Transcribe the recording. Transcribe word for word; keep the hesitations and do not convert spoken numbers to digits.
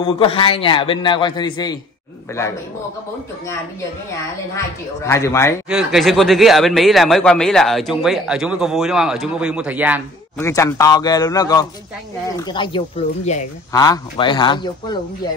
Vui có hai nhà bên Washington đê xê. Vậy là Mỹ mua có bốn mươi ngàn, bây giờ cái nhà lên hai triệu rồi. Hai triệu mấy. Chứ ngày xưa cô Tư Ký ở bên Mỹ là mới qua Mỹ là ở chung với ở chung với cô Vui đúng không? Ở chung cô Vui một thời gian. Mấy cái chăn to ghê luôn đó cô. Cái chăn nè, người ta dục lượm về. Hả? Vậy hả? Dục có lượm về.